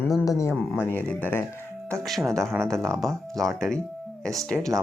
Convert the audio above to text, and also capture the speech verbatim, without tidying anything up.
ಹನ್ನೊಂದನೆಯ ಮನೆಯಲ್ಲಿದ್ದರೆ ತಕ್ಷಣದ ಹಣದ ಲಾಭ, ಲಾಟರಿ, ಎಸ್ಟೇಟ್ ಲಾಭ.